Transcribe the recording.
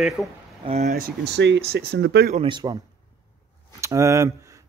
Vehicle. As you can see, it sits in the boot on this one.